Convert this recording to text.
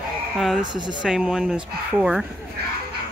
This is the same one as before.